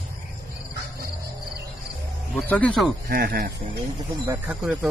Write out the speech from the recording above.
বুঝছো কিছু? হ্যাঁ হ্যাঁ, এরকম ব্যাখ্যা করে তো।